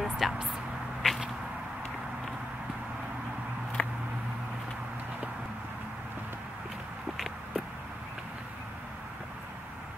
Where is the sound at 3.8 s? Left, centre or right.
Left.